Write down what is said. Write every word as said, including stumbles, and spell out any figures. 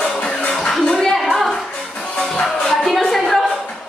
Muy bien, vamos. Aquí en el centro.